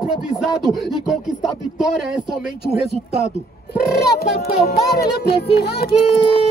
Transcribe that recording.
Improvisado e conquistar a vitória é somente o resultado. Barulho pra esse round.